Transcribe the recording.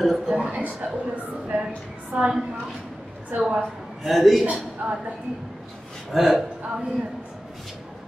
الاقتران. ايش أولى الصفر sine ها تساوي واحد. هذه؟ آه تحتيها. هذا. آه هي.